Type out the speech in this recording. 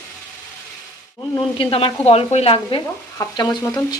নুন কিন্তু আমার খুব অল্পই লাগবে, হাফ চামচ মতন।